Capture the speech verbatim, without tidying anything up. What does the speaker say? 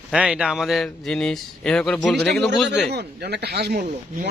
হ্যাঁ, এটা আমাদের জিনিস, এভাবে করে বলবে না, কিন্তু জিনিসটা মরে যাবে বুঝবে। যখন, যেমন একটা হাঁস মরলো।